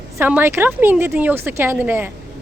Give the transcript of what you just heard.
Sen Minecraft mı indirdin yoksa kendine?